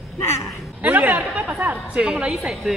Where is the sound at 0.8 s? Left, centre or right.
Right.